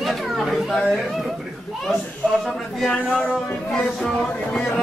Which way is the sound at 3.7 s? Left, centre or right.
Centre.